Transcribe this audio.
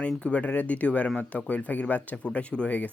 ইনকিউবেটরে দ্বিতীয়বারের মতো কোয়েল পাখির বাচ্চা ফোটা শুরু হয়ে গেছে।